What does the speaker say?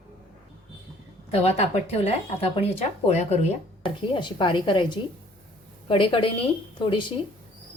तवा तापत ठेवला आहे. आता आपण ह्याच्या पोळ्या करूया. सारखी अशी पारी करायची, कडेकडेनी थोडीशी.